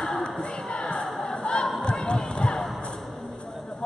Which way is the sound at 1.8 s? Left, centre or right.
Left.